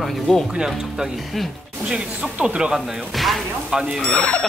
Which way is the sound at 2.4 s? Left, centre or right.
Centre.